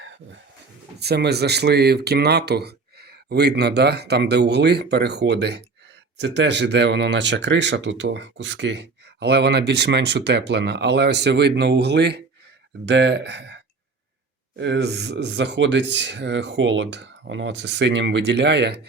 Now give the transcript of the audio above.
Це ми зайшли в кімнату. Видно, да? Там, де угли, переходи. Це теж іде воно, наче криша тут, о, куски, але вона більш-менш утеплена. Але ось видно угли, де заходить холод. Воно це синім виділяє.